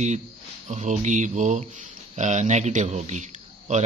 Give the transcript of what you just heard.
होगी वो नेगेटिव होगी। और।